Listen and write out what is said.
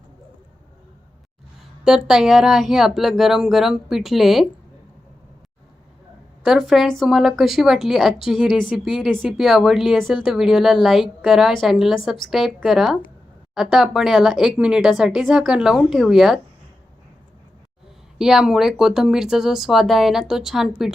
तर तयार आहे आपलं गरम गरम पिठले. तर फ्रेंड्स, तुम्हाला कशी वाटली आजची ही रेसिपी? रेसिपी आवडली असेल तर व्हिडिओला लाईक करा, चॅनलला सबस्क्राईब करा. आता आपण याला 1 मिनिटासाठी झाकण लावून ठेवूयात. यामुळे कोथिंबीरचा जो स्वाद आहे ना तो छान.